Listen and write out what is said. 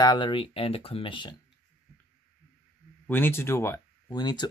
Salary and the commission. We need to do what? We need to